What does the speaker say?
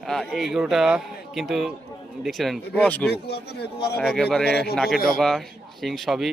এই গরুটা কিন্তু দেখছিলেন ক্রস গরু, একেবারে নাকের ডগা, শিং সবই।